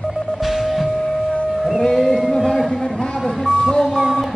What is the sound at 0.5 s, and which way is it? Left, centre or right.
Music, centre.